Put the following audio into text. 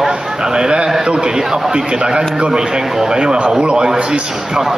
但係咧都幾 upbeat 嘅，大家應該未聽過嘅，因為好耐之前拍。